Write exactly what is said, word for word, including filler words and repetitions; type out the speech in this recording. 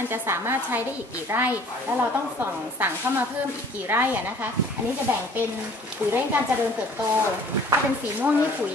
จะสามารถใช้ได้อีกกี่ไร่ แล้วเราต้องสั่งสั่งเข้ามาเพิ่มอีกกี่ไร่อะนะคะ อันนี้จะแบ่งเป็นปุ๋ยเร่งการเจริญเติบโต ถ้าเป็นสีม่วงนี่ปุ๋ย